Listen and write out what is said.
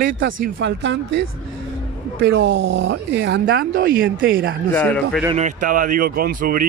Sin faltantes, pero andando y entera, ¿no es cierto? Pero no estaba, digo, con su